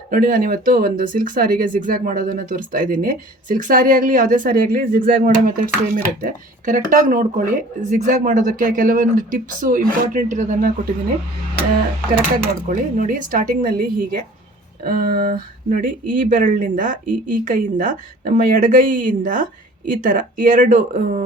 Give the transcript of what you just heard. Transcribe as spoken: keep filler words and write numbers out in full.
ನೋಡಿ, ನಾನಿವತ್ತು ಒಂದು ಸಿಲ್ಕ್ ಸಾರಿಗೆ ಜಿಗ್ಜಾಗ್ ಮಾಡೋದನ್ನು ತೋರಿಸ್ತಾ ಇದ್ದೀನಿ. ಸಿಲ್ಕ್ ಸಾರಿ ಆಗಲಿ, ಯಾವುದೇ ಸಾರಿ ಆಗಲಿ, ಜಿಗ್ಜಾಗ್ ಮಾಡೋ ಮೆಥಡ್ ಸೇಮ್ ಇರುತ್ತೆ. ಕರೆಕ್ಟಾಗಿ ನೋಡ್ಕೊಳ್ಳಿ. ಜಿಗ್ಜಾಗ್ ಮಾಡೋದಕ್ಕೆ ಕೆಲವೊಂದು ಟಿಪ್ಸು ಇಂಪಾರ್ಟೆಂಟ್ ಇರೋದನ್ನು ಕೊಟ್ಟಿದ್ದೀನಿ, ಕರೆಕ್ಟಾಗಿ ನೋಡ್ಕೊಳ್ಳಿ. ನೋಡಿ, ಸ್ಟಾರ್ಟಿಂಗ್ನಲ್ಲಿ ಹೀಗೆ ನೋಡಿ, ಈ ಬೆರಳಿನಿಂದ, ಈ ಈ ಕೈಯಿಂದ, ನಮ್ಮ ಎಡಗೈಯಿಂದ ಈ ಥರ ಎರಡು.